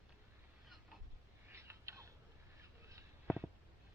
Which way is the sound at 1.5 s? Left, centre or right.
Right.